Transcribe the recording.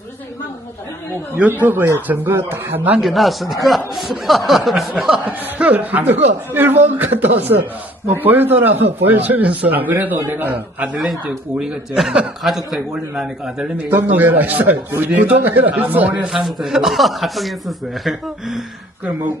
유튜브에 증거 다 남겨놨으니까 누가 일본 갔다 와서 뭐 보여줘라면 보여주면서. 안 그래도 내가 아들내미 저 우리가 저 가족들 올려놔니까 아들내미 등록해라 했어요. 구독해라 했어요. 노래 사면서 카톡 했었어요. 그럼 뭐.